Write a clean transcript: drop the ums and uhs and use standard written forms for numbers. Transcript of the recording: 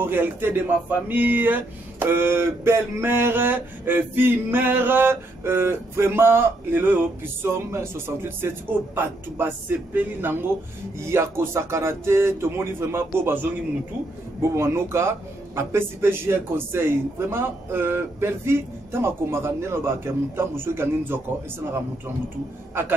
Réalité de ma famille, belle-mère, fille-mère, vraiment lelo oyo Psaume 68 7 oyo bato basepeli nango ya kosakana te. Tomoni vraiment bo bazongi mutu, Bobo Manoka apesi mpe JR conseil. Vraiment, Bellevie ntango akomaka nde nalobaka ya motambo soki ekangi nzoko esengaka motu na motu.